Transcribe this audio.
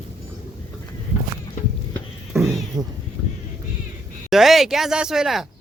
તો એ ક્યાં જાશો એલા?